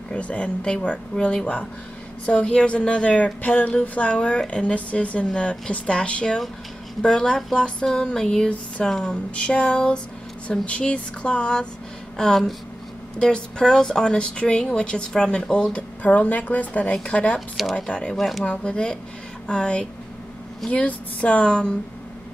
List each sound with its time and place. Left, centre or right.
0.1 s speech: left
12.2 s speech: centre
18.1 s speech: centre
18.4 s speech: left